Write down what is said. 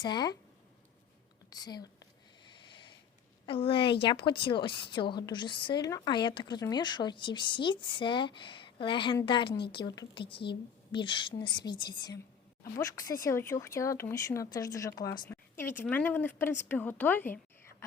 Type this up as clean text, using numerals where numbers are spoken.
Це. Оце от. Але я б хотіла ось цього дуже сильно. А я так розумію, що ці всі це легендарні, які отут такі більш не світяться. Або ж, кстати, оцю хотіла, тому що вона теж дуже класна. Дивіться, в мене вони, в принципі, готові.